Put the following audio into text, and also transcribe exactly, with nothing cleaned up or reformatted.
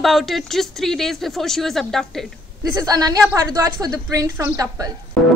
About it just three days before she was abducted. This is Ananya Bharadwaj for The Print from Tappal.